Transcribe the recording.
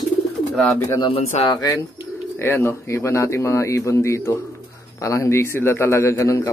Grabe ka naman sa akin. Ayan, no, iba natin mga ibon dito. Parang hindi sila talaga ganun.